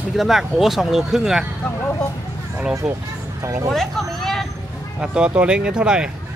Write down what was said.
มีน้ำหนักโอ้2 โลครึ่งนะ 2 โล 6 2 โล 6 2 โล 6 ตัวเล็กก็มีอะ อ่ะตัวเล็กเนี่ยเท่าไหร่?